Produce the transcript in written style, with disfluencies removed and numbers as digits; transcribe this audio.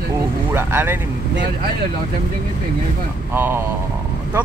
有啦，按呢你哎呀，老点钟彼边的款。哦。